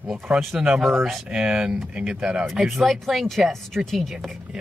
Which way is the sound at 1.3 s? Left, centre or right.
Centre.